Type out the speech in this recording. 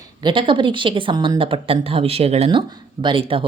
ಘಟಕ ಪರೀಕ್ಷೆಗೆ ಸಂಬಂಧಪಟ್ಟಂತಹ ವಿಷಯಗಳನ್ನು ಬರಿತಾ.